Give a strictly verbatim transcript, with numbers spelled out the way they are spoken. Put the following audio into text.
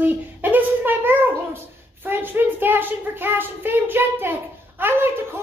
And this is my barrel horse, Frenchman's Dashing for Cash and Fame Jet Deck. I like to call